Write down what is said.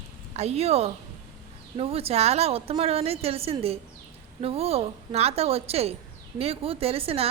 అయ్యో, నువ్వు చాలా ఉత్తముడవని తెలిసింది. నువ్వు నాతో వచ్చేయి. నీకు తెలిసిన.